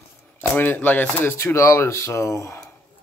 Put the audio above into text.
I mean, like I said, it's $2, so.